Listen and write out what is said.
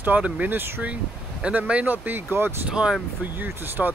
Start a ministry, and it may not be God's time for you to start.